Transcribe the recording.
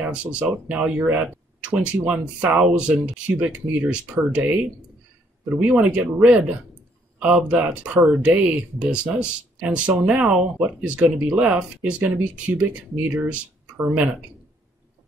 Cancels out. Now you're at 21,000 cubic meters per day. But we want to get rid of that per day business. And so now what is going to be left is going to be cubic meters per minute.